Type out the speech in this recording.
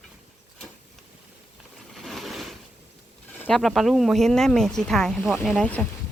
จับแล้วปลาลุงบ่เห็นแน่แม่สิถ่ายให้เพาะเนี่ยได้จ้ะ